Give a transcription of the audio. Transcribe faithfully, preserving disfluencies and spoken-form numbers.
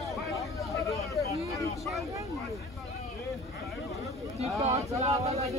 ती टॉर्च लावायला.